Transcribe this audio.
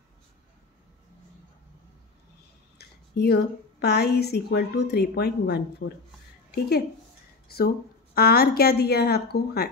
Here pi is equal to 3.14। ठीक है, सो are क्या दिया है आपको?